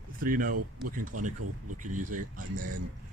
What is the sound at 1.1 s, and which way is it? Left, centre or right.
Speech, right.